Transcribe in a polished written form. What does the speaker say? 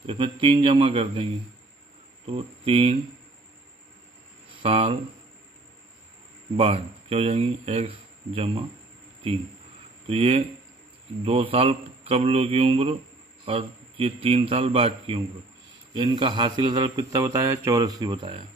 तो इसमें 3 जमा कर देंगे, तो 3 साल बाद क्या हो जाएंगी x जमा 3। तो ये 2 साल कबल की उम्र और ये 3 साल बाद की उम्र, इनका हासिल ज़रब कितना बताया, 84 बताया।